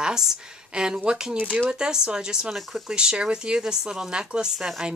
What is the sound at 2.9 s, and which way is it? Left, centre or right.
A woman's voice, right.